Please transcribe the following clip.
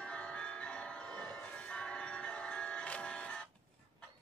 (no speech)